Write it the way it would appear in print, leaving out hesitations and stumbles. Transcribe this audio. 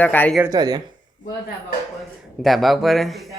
કારીગર ચો છે? બધા ઉપર. ધાબા ઉપર.